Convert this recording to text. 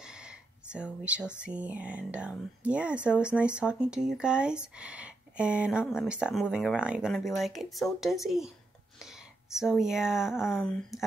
So we shall see. And yeah, so it was nice talking to you guys. And oh, let me stop moving around. You're gonna be like, it's so dizzy. So yeah, I